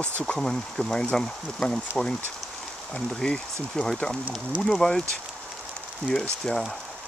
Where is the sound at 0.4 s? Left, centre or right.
Centre.